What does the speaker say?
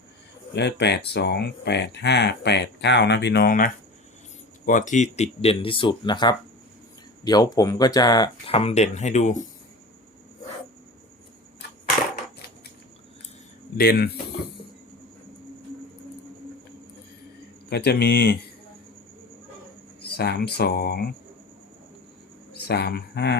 และ82 85 89นะพี่น้องนะ ก็ที่ติดเด่นที่สุดนะครับ เดี๋ยวผมก็จะทำเด่นให้ดู เด่น ก็จะมี 32 35